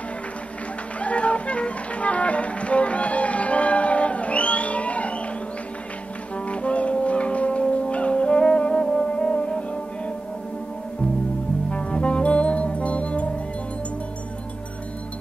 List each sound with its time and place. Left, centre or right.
0.9 s music: left
6.3 s brass instrument: left
8.8 s music: left
11.7 s music: left